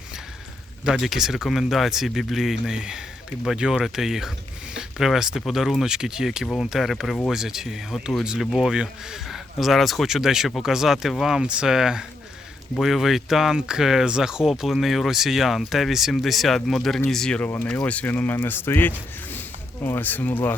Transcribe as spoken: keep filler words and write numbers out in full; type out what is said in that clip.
Дати якісь рекомендації біблійні, підбадьорити їх, привезти подаруночки, ті, які волонтери привозять і готують з любов'ю. Зараз хочу дещо показати вам. Це бойовий танк, е, захоплений у росіян, Т вісімдесят модернізований. Ось він у мене стоїть. Ось, будь ласка.